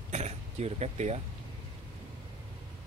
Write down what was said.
Chưa được cắt tỉa.